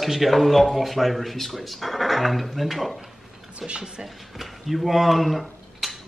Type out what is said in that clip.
Because you get a lot more flavour if you squeeze and then drop. That's what she said. You want